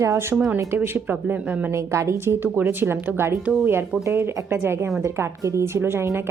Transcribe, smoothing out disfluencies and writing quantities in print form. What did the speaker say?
যাওয়ার সময় অনেকটা বেশি প্রবলেম, মানে গাড়ি যেহেতু করেছিলাম তো গাড়ি তো এয়ারপোর্টের একটা জায়গায় আমাদেরকে আটকে দিয়েছিল, জানি না।